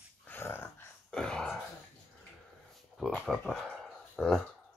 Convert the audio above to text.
Poor Papa. Huh?